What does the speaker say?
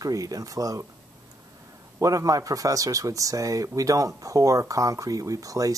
Screed and float. One of my professors would say, we don't pour concrete, we place